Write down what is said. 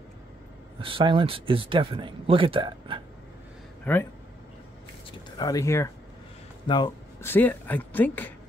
The silence is deafening. Look at that. All right, let's get that out of here. Now, see it? I think.